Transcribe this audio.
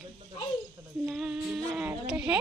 ना।